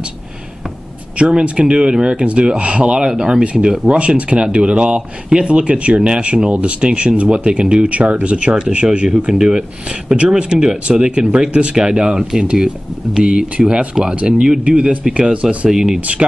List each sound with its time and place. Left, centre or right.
1.1 s speech: right
9.8 s speech: right; by 13.2 s centre
13.2 s speech: right
16.0 s speech: right